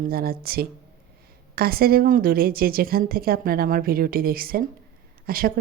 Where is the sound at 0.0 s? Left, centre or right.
Right.